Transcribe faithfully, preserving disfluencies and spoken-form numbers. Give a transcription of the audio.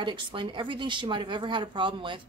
To explain everything she might have ever had a problem with.